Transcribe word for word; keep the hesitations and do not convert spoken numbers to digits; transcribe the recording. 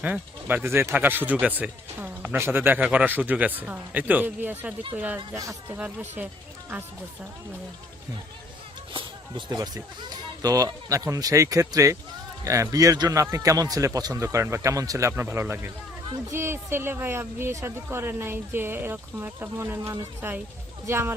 হ্যাঁ, বাড়িতে যেয়ে থাকার সুযোগ আছে, হ্যাঁ। আপনার সাথে দেখা করার সুযোগ আছে, এই তো? হ্যাঁ, যে বিয়ে শাদী করে আসতে পারবে সে আসবে স্যার ভাইয়া। বুঝতে পারছি। তো এখন সেই ক্ষেত্রে আহ, বিয়ের জন্য আপনি কেমন ছেলে পছন্দ করেন বা কেমন ছেলে আপনার ভালো লাগে? যে ছেলে ভাইয়া বিয়ে শাদী করে নাই, যে এরকম একটা মনের মানুষ চাই যে আমার।